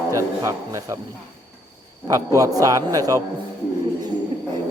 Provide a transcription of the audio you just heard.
จัดผักนะครับนี่ ผักปลอดสารนะครับ